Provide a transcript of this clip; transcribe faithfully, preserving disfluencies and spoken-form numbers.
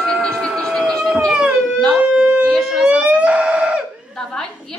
Świetnie, świetnie, świetnie, świetnie. No i jeszcze raz, raz, raz. Dawaj.